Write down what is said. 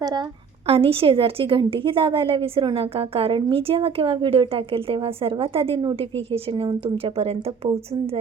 करा आणि शेजारची घंटीही दाबायला विसरू नका, कारण मी जेव्हा केव्हा व्हिडिओ टाकेल तेव्हा सर्वात आधी नोटिफिकेशन येऊन तुमच्यापर्यंत पोहोचून जाईल.